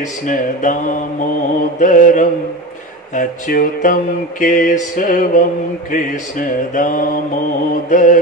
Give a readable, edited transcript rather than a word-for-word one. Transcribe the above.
Krishna Damodaram Achyutam Keshavam Krishna Damodaram.